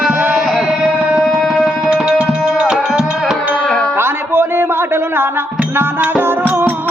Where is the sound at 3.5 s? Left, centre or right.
Centre.